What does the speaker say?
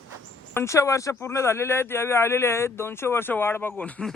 200 वर्ष पूर्ण झालेले आहेत, यावेळी आलेले आहेत 200 वर्ष वाट बघून.